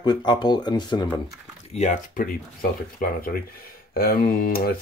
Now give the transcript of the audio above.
With apple and cinnamon. Yeah, it's pretty self-explanatory. Let's